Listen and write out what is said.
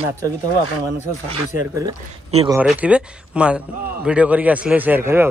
ନାଚ ଗୀତ ହେବ, ଆପଣମାନଙ୍କ ସହ ସବୁ ସେୟାର କରିବେ। ଇଏ ଘରେ ଥିବେ, ମୁଁ ଭିଡ଼ିଓ କରିକି ଆସିଲେ ସେୟାର କରିବେ।